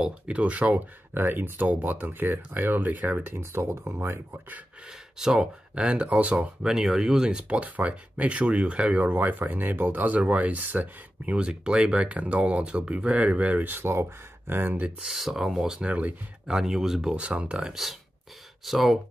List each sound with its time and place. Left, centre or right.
0.0 s speech: centre; by 4.4 s right
5.2 s speech: centre; by 14.9 s right
15.0 s speech: centre
15.9 s speech: centre
16.5 s speech: centre
18.7 s speech: centre